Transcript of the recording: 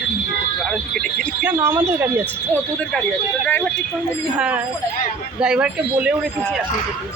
কেন, আমাদের গাড়ি আছে। ও, তোদের গাড়ি আছে তো ড্রাইভার ঠিক করে নিবি। হ্যাঁ, ড্রাইভারকে বলেও রেখেছি এখন।